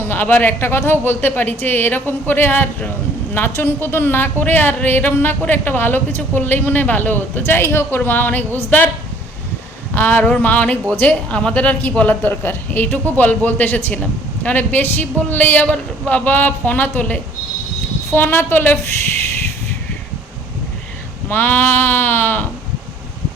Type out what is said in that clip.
আবার একটা কথাও বলতে পারি যে এরকম করে আর নাচন কোদন না করে আর এরম না করে একটা ভালো কিছু করলেই মনে হয় ভালো হতো। যাই হোক, ওর মা অনেক বুঝদার, আর ওর মা অনেক বোঝে, আমাদের আর কি বলার দরকার, এইটুকু বলতে এসেছিলাম। মানে বেশি বললেই আবার বাবা ফনা তোলে, ফনা তোলে মা।